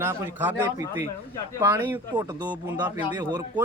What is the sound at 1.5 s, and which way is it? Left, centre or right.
A man's voice, centre.